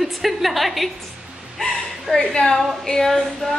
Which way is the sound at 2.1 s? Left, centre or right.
Centre.